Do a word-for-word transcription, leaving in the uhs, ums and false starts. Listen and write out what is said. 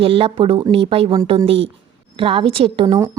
ఎల్లప్పుడూ నీపై ఉంటుంది. రావి చెట్టును.